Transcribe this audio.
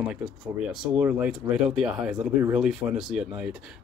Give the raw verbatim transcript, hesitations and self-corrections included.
Like this before, but yeah, solar lights right out the eyes. That'll be really fun to see at night.